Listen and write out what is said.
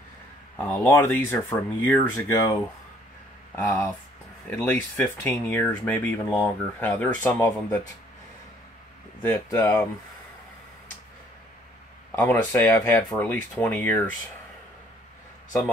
A lot of these are from years ago, at least 15 years, maybe even longer. There are some of them that I'm going to say I've had for at least 20 years. Some